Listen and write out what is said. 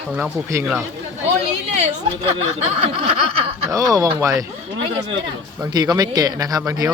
ของน้องภูพิงเรา โอ้ว่องไว บางทีก็ไม่เกะนะครับ บางทีก็